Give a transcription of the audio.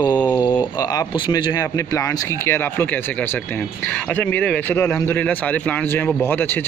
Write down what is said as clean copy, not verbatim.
तो आप उसमें जो है अपने प्लांट्स की केयर आप लोग कैसे कर सकते हैं। अच्छा, मेरे वैसे तो अल्हम्दुलिल्लाह सारे प्लांट्स जो हैं वो बहुत अच्छे।